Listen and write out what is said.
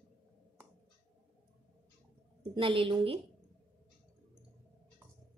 इतना ले लूँगी।